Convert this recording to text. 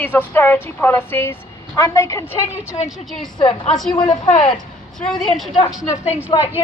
These austerity policies, and they continue to introduce them, as you will have heard, through the introduction of things like